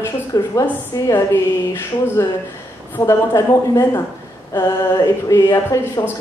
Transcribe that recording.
Chose que je vois, c'est les choses fondamentalement humaines. Et après, les différences.